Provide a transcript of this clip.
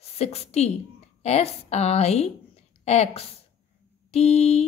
60. SIXTY.